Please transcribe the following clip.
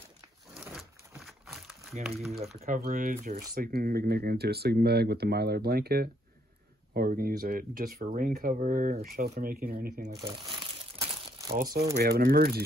Again, we can use that for coverage or sleeping. We can make it into a sleeping bag with the Mylar blanket, or we can use it just for rain cover or shelter making or anything like that. Also, we have an emergency